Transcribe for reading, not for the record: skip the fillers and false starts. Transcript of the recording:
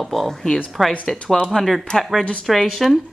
He is priced at $1,200 pet registration.